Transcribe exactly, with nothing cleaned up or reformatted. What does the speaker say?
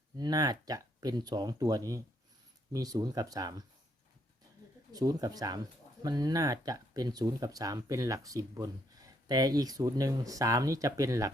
น่าจะเป็นสองตัวนี้ มีศูนย์กับสาม ศูนย์กับสามมันน่าจะเป็นศูนย์กับสามเป็นหลักสิบบน แต่อีกสูตรหนึ่งสามนี้จะเป็นหลัก